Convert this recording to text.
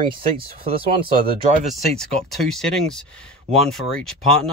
Seats for this one. So the driver's seat's got two settings, one for each partner.